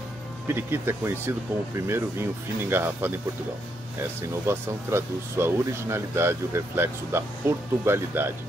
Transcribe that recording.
Periquita é conhecido como o primeiro vinho fino engarrafado em Portugal. Essa inovação traduz sua originalidade e o reflexo da Portugalidade.